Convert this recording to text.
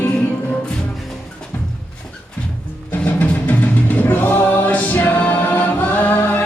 Прощавай.